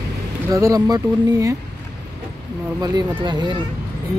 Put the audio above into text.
ज़्यादा लंबा टूर नहीं है, नॉर्मली मतलब है।